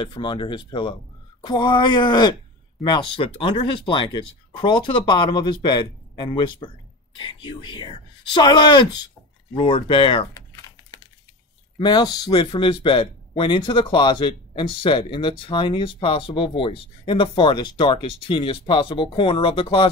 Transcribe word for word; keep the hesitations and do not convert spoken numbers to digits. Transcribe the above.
From under his pillow. "Quiet!" Mouse slipped under his blankets, crawled to the bottom of his bed, and whispered, "Can you hear?" "Silence!" roared Bear. Mouse slid from his bed, went into the closet, and said in the tiniest possible voice, in the farthest, darkest, teeniest possible corner of the closet,